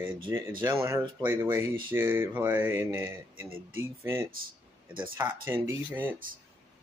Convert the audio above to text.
Jalen Hurts played the way he should play in the defense, the top 10 defense.